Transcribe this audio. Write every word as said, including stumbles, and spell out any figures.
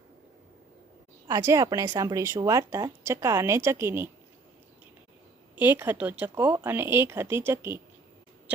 આજે આપણે સાંભળીશું વાર્તા ચકા અને ચકીની. એક હતો ચકો અને એક હતી ચકી.